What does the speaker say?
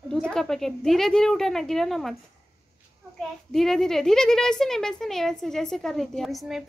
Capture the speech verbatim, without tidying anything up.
दूध का पैकेट। धीरे धीरे उठाना, गिराना मत। ओके। धीरे धीरे धीरे धीरे, वैसे नहीं वैसे नहीं, वैसे जैसे कर रही थी। इसमें।